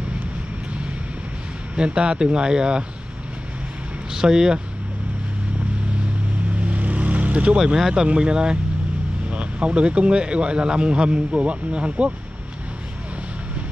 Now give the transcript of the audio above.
Delta từ ngày xây từ chỗ 72 tầng mình này này, học được cái công nghệ gọi là làm hầm của bọn Hàn Quốc.